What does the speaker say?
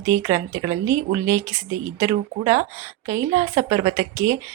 ಗ್ರಂಥಗಳಲ್ಲಿ ಉಲ್ಲೇಖಿಸದೇ ಇದ್ದರೂ ಕೂಡ ಕೈಲಾಸ ಪರ್ವತಕ್ಕೆ.